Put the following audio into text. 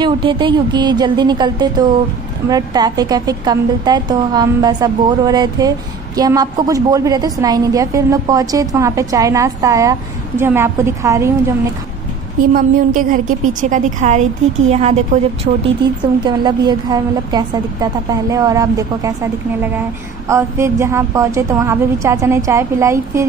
उठे थे क्योंकि जल्दी निकलते तो मतलब ट्रैफिक वैफिक कम मिलता है, तो हम बस अब बोर हो रहे थे कि हम आपको कुछ बोल भी रहे थे, सुनाई नहीं दिया। फिर हम लोग पहुँचे तो वहाँ पे चाय नाश्ता आया, जो मैं आपको दिखा रही हूँ, जो हमने ये मम्मी उनके घर के पीछे का दिखा रही थी कि यहाँ देखो जब छोटी थी तो उनके मतलब ये घर मतलब कैसा दिखता था पहले, और अब देखो कैसा दिखने लगा है। और फिर जहाँ पहुँचे तो वहाँ पे भी चाचा ने चाय पिलाई। फिर।